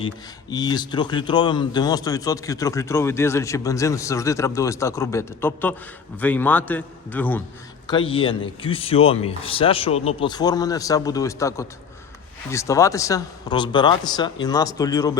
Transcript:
І з трьохлітровим, 90% трьохлітровий дизель чи бензин завжди треба буде ось так робити. Тобто виймати двигун. Каєни, Q7, все, що одноплатформене, все буде ось так от діставатися, розбиратися і на столі робити.